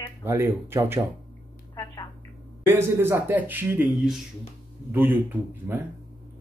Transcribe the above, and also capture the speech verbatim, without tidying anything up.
Valeu, tchau, tchau. Tchau, tchau. Talvez eles até tirem isso do YouTube, não é?